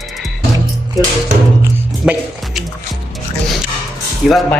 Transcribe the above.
By. ಇವಾಗ.